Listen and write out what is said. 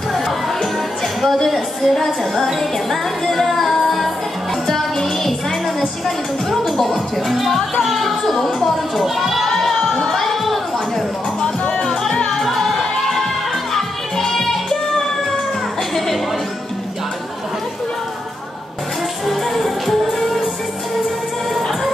모두 다 쓰러져 버리게 만들어. 갑자기 사인하는 시간이 좀 줄어든 것 같아요. 맞아요. 그렇죠? 너무 빠르죠? 너무 빨리 끝나는 거 아니야, 이러다가? 맞아요.